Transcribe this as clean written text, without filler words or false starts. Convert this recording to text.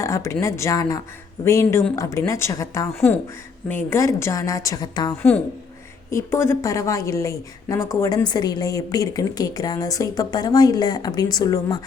அப்படின்னா ஜானா, வேண்டும் அப்படின்னா சகத்தா ஹூ. May Ghar ஜானா சகத்தா who. இப்போது பரவாயில்லை, நமக்கு உடம்பு சரியில்லை, எப்படி இருக்குன்னு கேட்குறாங்க. ஸோ இப்போ பரவாயில்லை அப்படின்னு சொல்லுவோமா?